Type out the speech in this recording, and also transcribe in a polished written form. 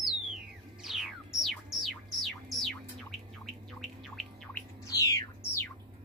(no speech)